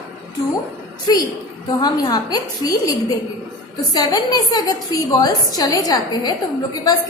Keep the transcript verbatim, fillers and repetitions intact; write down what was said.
two, three. तो हम यहाँ पे थ्री लिख देंगे। तो सेवन में से अगर थ्री बॉल्स चले जाते हैं तो हम लोग के पास।